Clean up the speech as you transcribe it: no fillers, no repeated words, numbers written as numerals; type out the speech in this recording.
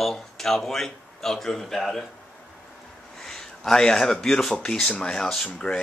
Cowboy, Elko, Nevada. I have a beautiful piece in my house from Gray.